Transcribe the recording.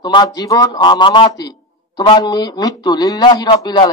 তোমার জীবন, ওয়া মামাতি তোমার মৃত্যু, লিল্লাহি রাব্বিল।